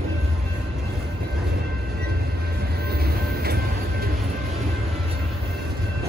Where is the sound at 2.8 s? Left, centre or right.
Right.